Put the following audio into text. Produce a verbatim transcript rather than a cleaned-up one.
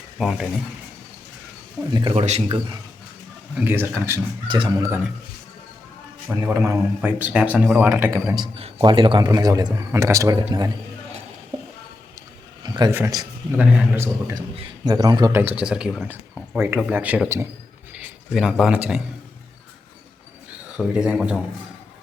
బాగుంటాయి. అండ్ ఇక్కడ కూడా shrink, geyser connection ఇచ్చేసాం ముందుగానే. ఇవన్నీ కూడా మనం పైప్స్, ట్యాప్స్ అన్నీ కూడా water tech friends. క్వాలిటీలో కాంప్రమైజ్ అవ్వలేదు, అంత కష్టపడి కట్టినా కానీ. ఇంకా అది ఫ్రెండ్స్, అందుకని హ్యాండ్లర్స్ కూడా కొట్టేసాం. ఇంకా ground floor tiles వచ్చేసరికి ఫ్రెండ్స్, వైట్లో బ్లాక్ షేడ్ వచ్చినాయి. ఇవి నాకు బాగా నచ్చినాయి. సో ఈ డిజైన్ కొంచెం.